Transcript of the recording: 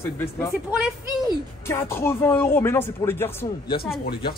Cette veste-là. Mais c'est pour les filles. 80 €. Mais non, c'est pour les garçons. Yasmine, c'est pour les garçons.